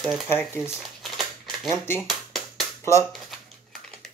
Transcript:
That pack is empty. Pluck.